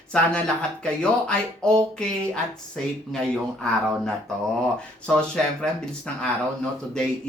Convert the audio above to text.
Sana lahat kayo ay okay at safe ngayong araw na to. So, syempre, ang bilis ng araw, no? Today.